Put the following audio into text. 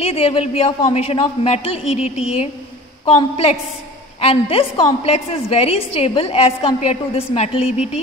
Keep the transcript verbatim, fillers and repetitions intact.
There will be a formation of metal E D T A complex, and this complex is very stable as compared to this metal E B T.